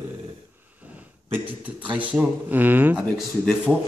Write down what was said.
Petite trahison avec ses défauts.